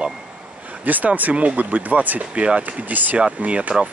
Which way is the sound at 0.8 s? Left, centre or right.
Right.